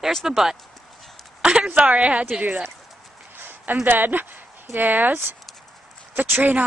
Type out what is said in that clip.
There's the butt. I'm sorry I had to do that. And then there's the trainer.